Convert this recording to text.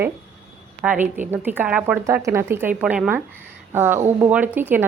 આ રીતે નથી કાળા પડતા કે નથી કંઈ પણ એમાં ઊબ વળતી કે.